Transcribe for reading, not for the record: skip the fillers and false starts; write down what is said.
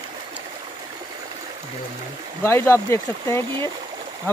Guys आप देख सकते हैं कि ये।